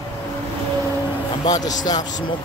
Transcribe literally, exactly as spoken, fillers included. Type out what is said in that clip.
I'm about to stop smoking.